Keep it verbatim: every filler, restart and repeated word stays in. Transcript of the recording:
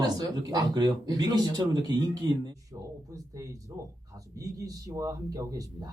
했어요. 네. 이렇게 아 그래요? 미기 예, 그럼요. 씨처럼 이렇게 인기 있는 쇼 오픈 스테이지로 가수 미기 씨와 함께하고 계십니다.